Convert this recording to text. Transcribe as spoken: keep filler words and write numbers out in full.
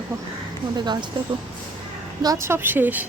তোমাদের গাছ দেখো, গাছ সব শেষ।